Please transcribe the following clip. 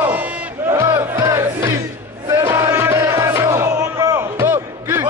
Le Frexit, c'est la libération.